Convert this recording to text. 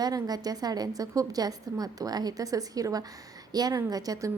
रंगाच्या साड्यांचं खूप जास्त महत्त्व आहे. तसंच हिरवा या रंगाच्या तुम्ही.